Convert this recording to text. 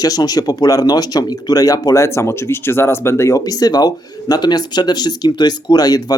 Cieszą się popularnością i które ja polecam. Oczywiście zaraz będę je opisywał. Natomiast przede wszystkim to jest kura.